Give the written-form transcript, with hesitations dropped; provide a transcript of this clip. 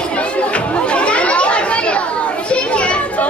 Neden biliyorsun? Çünkü.